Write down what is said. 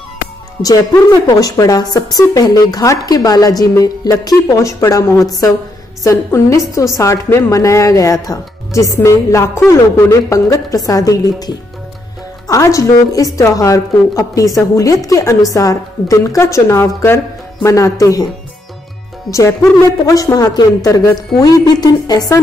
जयपुर में पौष पड़ा सबसे पहले घाट के बालाजी में लखी पौष पड़ा महोत्सव सन 1960 में मनाया गया था, जिसमें लाखों लोगों ने पंगत प्रसादी ली थी। आज लोग इस त्योहार को अपनी सहूलियत के अनुसार दिन का चुनाव कर मनाते हैं। जयपुर में पौष माह के अंतर्गत कोई भी दिन ऐसा